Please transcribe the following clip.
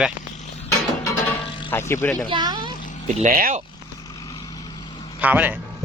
ถ่ายคลิปไว้ด้วยได้ไหม ยัง ปิดแล้ว พาไปไหน?